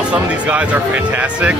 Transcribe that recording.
Some of these guys are fantastic.